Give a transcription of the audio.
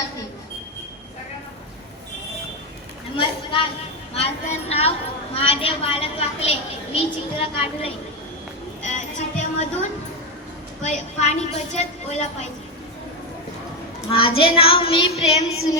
नमस्कार, माझं नाव महादेव बालक वाकले. मी चित्र काढले. चित्रेमधून पाणी बचत व्हायला पाहिजे. माझे नाव मी प्रेम सुनील.